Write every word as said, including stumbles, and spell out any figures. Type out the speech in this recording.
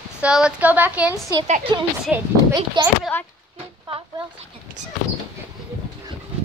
So let's go back in and see if that kitten's hid. We gave it like five well seconds.